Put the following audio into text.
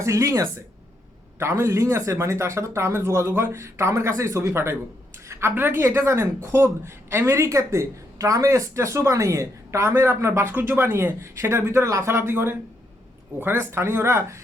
Link আছে, ট্রাম্পের link আছে, মানে তার সাথে ট্রাম্পের যোগাযোগ হয়, ট্রাম্পের কাছে এই ছবি পাঠাইব। আপনারা কি এটা জানেন, খোদ আমেরিকাতে ট্রাম্পের স্ট্যাচু বানিয়ে, ট্রাম্পের আপনার ভাস্কর্য বানিয়ে সেটার ভিতরে লাথালাথি করে ওখানে স্থানীয়রা।